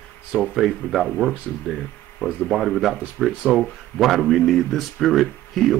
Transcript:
So faith without works is dead. For as the body without the spirit. So why do we need this spirit healed?